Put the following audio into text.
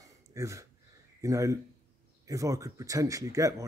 If, you know, if I could potentially get my